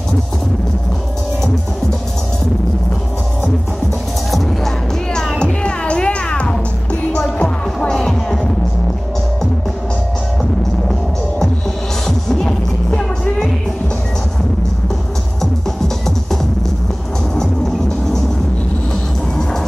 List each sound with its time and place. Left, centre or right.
4.3 s music: centre
7.2 s music: left
7.8 s music: centre
12.3 s music: centre
17.4 s music: centre